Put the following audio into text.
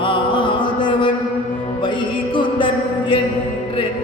Madhavan Vaikunthan.